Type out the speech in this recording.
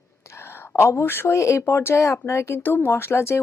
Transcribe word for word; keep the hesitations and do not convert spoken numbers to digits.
অবশ্যই এই পর্যায়ে আপনারা কিন্তু মশলা যে